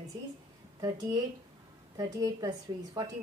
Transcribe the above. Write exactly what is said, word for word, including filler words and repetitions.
Is thirty-eight. thirty-eight plus three is forty.